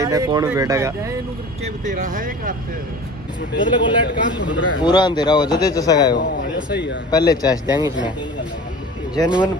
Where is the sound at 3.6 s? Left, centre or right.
Centre.